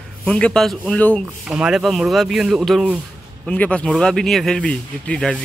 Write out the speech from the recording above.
उनके पास, उन लोग, हमारे पास मुर्गा भी है, उधर उनके पास मुर्गा भी नहीं है, फिर भी इतनी डर।